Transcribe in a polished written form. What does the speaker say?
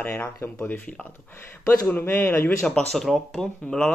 Era anche un po' defilato. Poi secondo me la Juve si abbassa troppo, la